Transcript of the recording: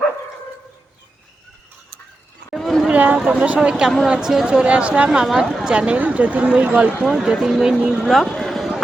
বন্ধুরা, তোমরা সবাই কেমন আছো? চলে আসলাম আমার চ্যানেল জ্যোতির্ময়ী গল্প, জ্যোতির্ময়ী নিউ ব্লগ।